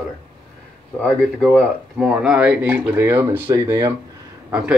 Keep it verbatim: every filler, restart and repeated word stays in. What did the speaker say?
So I get to go out tomorrow night and eat with them and see them. I'm taking